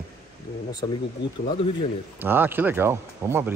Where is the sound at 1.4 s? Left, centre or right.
Centre.